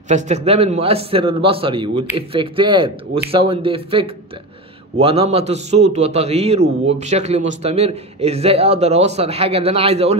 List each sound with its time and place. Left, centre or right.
0.1 s a man's voice: right